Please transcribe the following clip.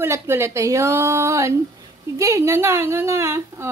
Kulat-kulat, ayun. Sige, nga nga, nga nga.